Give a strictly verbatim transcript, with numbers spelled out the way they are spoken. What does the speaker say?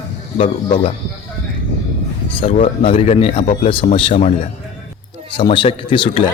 बघ बघा सर्व नागरिकांनी आपापल्या समस्या मांडल्या. समस्या किती सुटल्या.